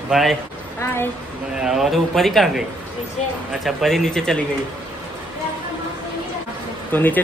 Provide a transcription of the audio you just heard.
Bye. Bye. और वो परी कहाँ गई? अच्छा, परी नीचे चली गई। तो नीचे।